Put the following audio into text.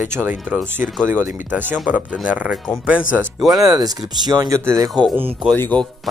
Hecho de introducir código de invitación para obtener recompensas. Igual en la descripción yo te dejo un código.